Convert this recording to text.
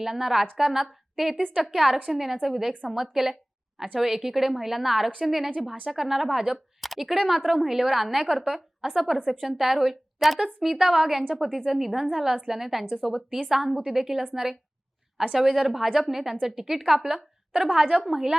महिलांना राजकारणात 33% आरक्षण देण्याचं विधेयक संमत केलंय. अशा वेळी एकीकडे महिलांना आरक्षण देण्याची भाषा करणारा भाजप इकडे मात्र महिलेवर अन्याय करतोय असं परसेप्शन तयार होईल. त्यातच स्मिता वाघ यांच्या पतीचं निधन झालं असल्याने त्यांच्यासोबत ती सहानुभूती देखील असणार आहे. अशा वेळी जर भाजपने त्यांचं तिकीट कापलं तर भाजप महिला